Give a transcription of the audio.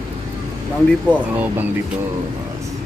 Bang Dipo. Oh, Bang Dipo.